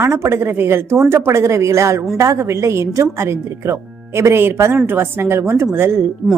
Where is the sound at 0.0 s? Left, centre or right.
Right.